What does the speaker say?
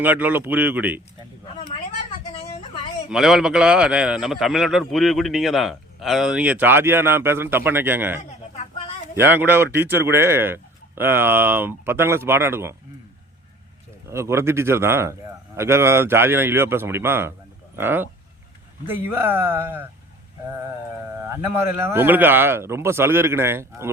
தமிழ்நாட்டில் உள்ள பூர்வீக குடி. மலைவாழ் மக்களா? நம்ம தமிழ்நாட்டோட பூர்வீக குடி நீங்கள் தான். நீங்கள் சாதியாக நான் பேசுகிறேன்னு தப்பாக நினைக்காங்க. ஏன் கூட ஒரு டீச்சர் கூட 10ஆம் கிளாஸ் பாடம் எடுக்கும். குரத்தி டீச்சர் தான். அதுக்காக சாதியை நான் இழிவாக பேச முடியுமா? ஆ? இந்த இவ அண்ணமார் இல்லாம உங்களுக்கு ரொம்ப சலுகை இருக்குண்ணே. உங்க.